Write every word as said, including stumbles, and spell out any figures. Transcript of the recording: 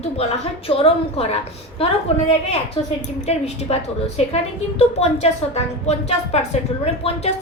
বলা হয় চরম খরা। ধরো কোনো জায়গায় একশো সেন্টিমিটার বৃষ্টিপাত হলো, সেখানে কিন্তু পঞ্চাশ শতাংশ, পঞ্চাশ পার্সেন্ট হলো, মানে পঞ্চাশ।